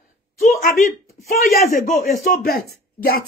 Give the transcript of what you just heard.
2, I mean, 4 years ago, eso bet.